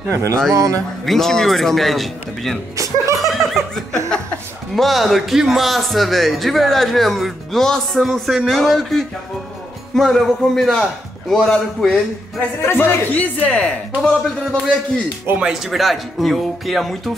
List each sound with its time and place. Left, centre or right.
0.1 s speech: right
1.0 s speech: centre
2.7 s speech: right
3.3 s laughter: centre
4.7 s speech: centre
12.4 s speech: left
13.5 s a man's voice: centre
15.3 s speech: centre